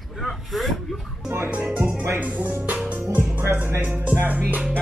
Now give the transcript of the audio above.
What up, Trey? You Who waiting? Who's procrastinating? Not me.